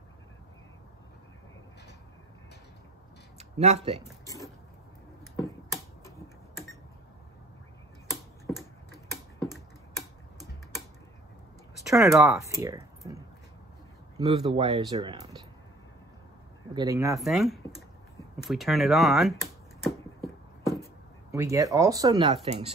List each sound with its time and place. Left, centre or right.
3.3 s speech: right
6.0 s a sound: centre
8.1 s tick-tock: centre
11.8 s speech: centre
16.7 s speech: centre
18.4 s a sound: centre
21.3 s speech: centre